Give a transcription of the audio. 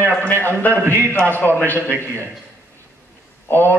अपने अंदर भी ट्रांसफॉर्मेशन देखी है और।